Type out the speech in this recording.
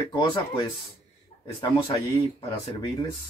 Cosa, pues estamos allí para servirles.